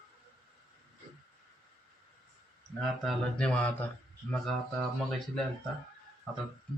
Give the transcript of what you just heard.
आता आला जेव्हा आता मग आता मगाशी आलता आता.